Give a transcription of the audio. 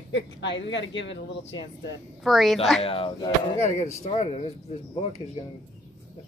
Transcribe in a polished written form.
Guys, we got to give it a little chance to breathe. Die out. Die out. We got to get it started. This book is going to.